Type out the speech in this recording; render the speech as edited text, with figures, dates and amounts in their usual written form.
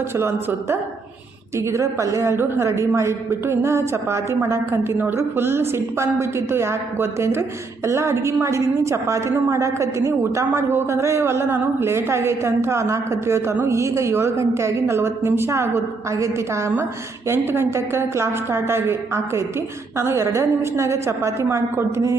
ಚಲೋ ಅನ್ಸುತ್ತೆ. ಈಗಿದ್ರೆ ಪಲ್ಯ ಎರಡು ರೆಡಿ ಮಾಡಿಟ್ಬಿಟ್ಟು ಇನ್ನು ಚಪಾತಿ ಮಾಡಾಕಂತೀನಿ ನೋಡ್ರಿ. ಫುಲ್ ಸಿಟ್ಟು ಬಂದುಬಿಟ್ಟಿತ್ತು. ಯಾಕೆ ಗೊತ್ತೇನ್ರಿ? ಎಲ್ಲ ಅಡ್ಗೆ ಮಾಡಿದ್ದೀನಿ, ಚಪಾತಿನೂ ಮಾಡಾಕತ್ತೀನಿ, ಊಟ ಮಾಡಿ ಹೋಗಂದ್ರೆ ಇವೆಲ್ಲ ನಾನು ಲೇಟ್ ಆಗೈತೆ ಅಂತ ಅನ್ನಕತ್ತಿರ್ತಾನು. ಈಗ 7 ಗಂಟೆ ಆಗಿ 40 ನಿಮಿಷ ಆಗೈತಿ ಟೈಮ್. 8 ಗಂಟೆಗೆ ಕ್ಲಾಸ್ ಸ್ಟಾರ್ಟ್ ಆಕೈತಿ. ನಾನು 2 ನಿಮಿಷನಾಗ ಚಪಾತಿ ಮಾಡಿಕೊಡ್ತೀನಿ.